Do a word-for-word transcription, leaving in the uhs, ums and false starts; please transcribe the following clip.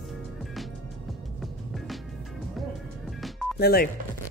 Lily.